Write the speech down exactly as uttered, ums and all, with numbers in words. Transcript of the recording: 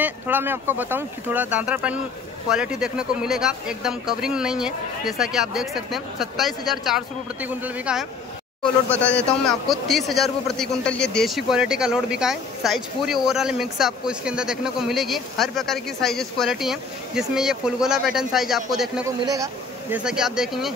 थोड़ा मैं आपको बताऊं कि थोड़ा दांतरा पैन क्वालिटी देखने को मिलेगा, एकदम कवरिंग नहीं है, जैसा कि आप देख सकते हैं। सत्ताईस हज़ार चार सौ रुपये प्रति क्विंटल बिका है। तो लोड बता देता हूँ मैं आपको, तीस हज़ार रुपये प्रति क्विंटल ये देशी क्वालिटी का लोड बिका है। साइज पूरी ओवरऑल मिक्स आपको इसके अंदर देखने को मिलेगी, हर प्रकार की साइजेस क्वालिटी है, जिसमें ये फुलगोला पैटर्न साइज आपको देखने को मिलेगा, जैसा कि आप देखेंगे।